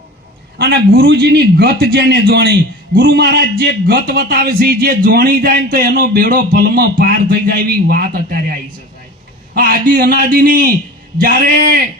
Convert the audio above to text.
અને ગુરુજીની ગત જેને જોણી, ગુરુ મહારાજ જે ગત બતાવે છે, જે જોણી જાય ને તો એનો બેડો પલમાં પાર થઈ જાય એવી વાત અત્યારે આવી છે સાહેબ. આ આદિ અનાદિની જ્યારે.